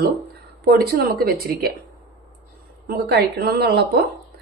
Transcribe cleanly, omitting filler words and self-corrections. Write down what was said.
പൊടിച്ച് നമുക്ക് വെച്ചിരിക്കാം. നമുക്ക് കഴിക്കണം എന്നുള്ളപ്പോൾ.